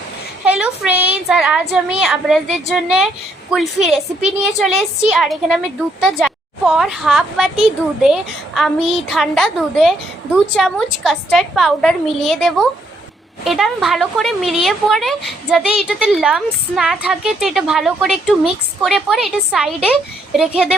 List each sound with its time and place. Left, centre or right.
0.4 s speech: centre